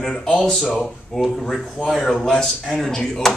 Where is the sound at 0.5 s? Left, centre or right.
Centre.